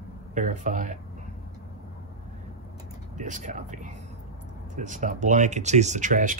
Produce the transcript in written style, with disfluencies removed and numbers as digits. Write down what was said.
Verify it. Diskcopy. It's not blank. It sees the trash